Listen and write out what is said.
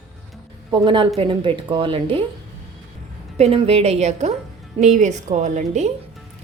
పొంగనాలు పెనం పెట్టుకోవాలండి. పెనం వేడయ్యాక నెయ్యి వేసుకోవాలండి.